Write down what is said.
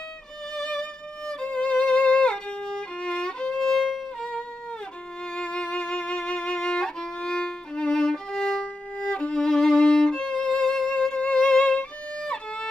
(no speech)